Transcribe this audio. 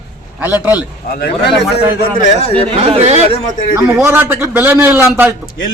ಆ ಲೆಟ್ರಲ್ಲಿ. ಅಂದ್ರೆ ನಮ್ಮ ಹೋರಾಟಕ್ಕೆ ಬೆಲೆನೇ ಇಲ್ಲ ಅಂತ ಆಯ್ತು.